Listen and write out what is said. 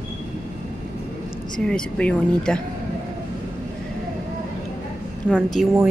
Se ve súper bonita. Lo antiguo.